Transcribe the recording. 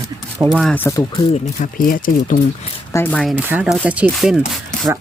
เพราะว่าศัตรูพืชนะคะ เพี้ยจะอยู่ตรงใต้ใบนะคะ เราจะฉีดเป็นระ